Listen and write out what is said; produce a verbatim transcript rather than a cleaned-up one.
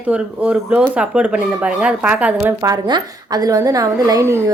ஒரு ஒரு blouse upload பண்ணியிருந்தேன் பாருங்கள். அது பார்க்காதவங்களும் பாருங்கள். அதில் வந்து நான் வந்து லைனிங்.